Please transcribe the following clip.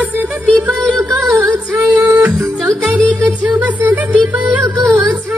सदा पिपलको छाया, चौतारीको छेउमा सदा पिपलको।